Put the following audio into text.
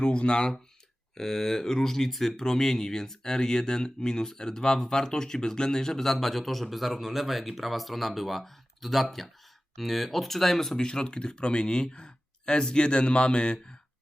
Równa różnicy promieni, więc R1 minus R2 w wartości bezwzględnej, żeby zadbać o to, żeby zarówno lewa, jak i prawa strona była dodatnia. Odczytajmy sobie środki tych promieni. S1 mamy.